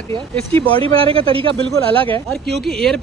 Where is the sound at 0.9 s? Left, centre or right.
Centre.